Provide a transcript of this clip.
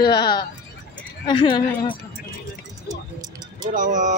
Bữa đâu.